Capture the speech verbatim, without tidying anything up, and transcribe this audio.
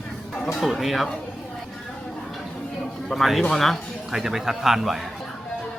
ก็สูตรนี้ครับ ประมาณนี้พอนะ ใครจะไปทัดทานไหวอะ